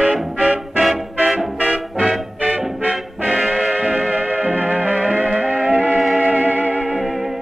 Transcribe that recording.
(no speech)